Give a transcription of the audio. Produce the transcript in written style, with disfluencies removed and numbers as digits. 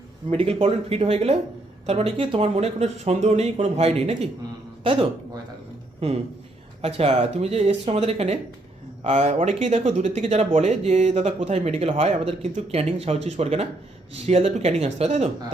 Medical problem fit হয়ে গেলে তার মানে কি তোমার মনে কোনো সন্দেহ নেই, কোনো ভয় নেই নাকি? তাই তো? ভয় থাকবে। আচ্ছা, তুমি যে এসছো আমাদের এখানে, অনেকেই দেখো দূরের থেকে যারা বলে যে দাদা কোথায় মেডিকেল হয়, আমাদের কিন্তু ক্যানিং সাউথ 24 পরগনা, শিয়ালদা টু ক্যানিং আসতে হয়, তাই তো? হ্যাঁ।